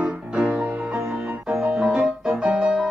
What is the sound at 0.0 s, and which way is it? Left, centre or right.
Music, right.